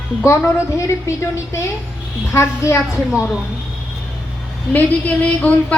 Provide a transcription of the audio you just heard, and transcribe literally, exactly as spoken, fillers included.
গণরোধের পিটুনিতে ভাগ্যে আছে মরণ। মেডিকেলে গোলপা।